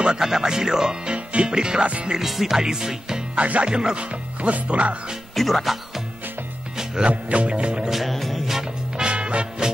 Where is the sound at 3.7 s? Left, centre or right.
Right.